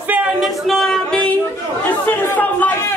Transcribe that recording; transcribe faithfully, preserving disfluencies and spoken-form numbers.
Fairness, know what I mean? Consider something like.